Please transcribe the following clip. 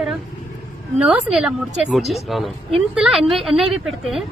Nose ఇలా ముడిచేసి ముడిచేసి, అవును. ఇంతలా ఎన్ఐవి పెడితే.